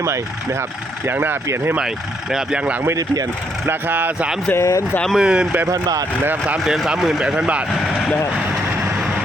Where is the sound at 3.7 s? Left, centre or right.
Right.